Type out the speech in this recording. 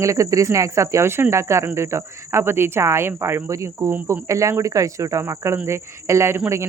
ഇത്തിരി സ്നാക്സ് അത്യാവശ്യം ഉണ്ടാക്കാറുണ്ട് കേട്ടോ. അപ്പോൾ ഈ ചായയും പഴംപൊരിയും കൂമ്പും എല്ലാം കൂടി കഴിച്ചു കേട്ടോ. മക്കളെന്തേ എല്ലാവരും കൂടി ഇങ്ങനെ.